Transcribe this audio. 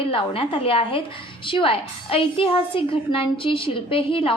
लावण्यात आली आहेत. शिवाय ऐतिहासिक घटनांची शिल्पेही.